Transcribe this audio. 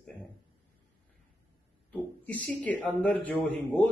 हैं। तो इसी के अंदर जो हिंगोल।